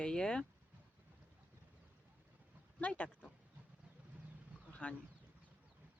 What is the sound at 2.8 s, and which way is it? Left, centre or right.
Speech, centre.